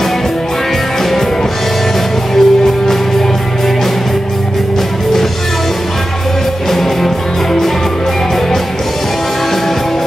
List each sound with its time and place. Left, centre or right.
2.3 s music: centre
6.7 s music: centre